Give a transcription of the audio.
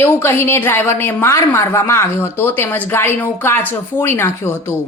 એવું કહીને ડ્રાઈવરને માર મારવામાં આવ્યો હતો, તેમજ ગાડીનો કાચ ફોડી નાખ્યો હતો.